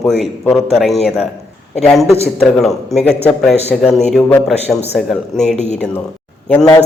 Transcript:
പുറത്തിറങ്ങിയത്. രണ്ട് ചിത്രങ്ങളും മികച്ച പ്രേക്ഷക നിരൂപക പ്രശംസകൾ നേടിയിരുന്നു. എന്നാൽ.